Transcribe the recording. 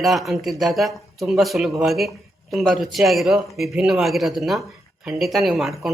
ಅಂತಿದ್ದಾಗ ತುಂಬ ಸುಲಭವಾಗಿ, ತುಂಬ ರುಚಿಯಾಗಿರೋ, ವಿಭಿನ್ನವಾಗಿರೋದನ್ನು ಖಂಡಿತ ನೀವು ಮಾಡ್ಕೊಂಡು.